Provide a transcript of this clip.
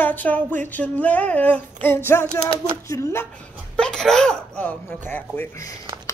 Cha-cha with your left and cha-cha with your left. Back it up. Oh, okay, I quit.